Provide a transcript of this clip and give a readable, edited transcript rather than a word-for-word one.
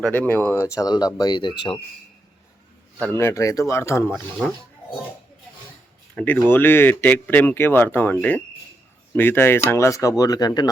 Already మేము చదల డబ్బా ఇది తెచ్చాం. టర్మినేటర్ అయితే వాడతాం అనమాట మనం. అంటే ఇది ఓన్లీ టేక్ ఫ్రేమ్కే వాడతామండి. మిగతా ఈ సన్గ్లాస్ కబోర్డ్ల కంటే.